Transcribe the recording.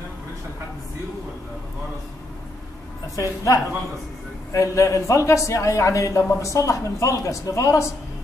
Correction لحد ال zero ولا varus؟ في لا. Valgus إزاي؟ ال valgus يعني لما بنصلح من valgus ل varus.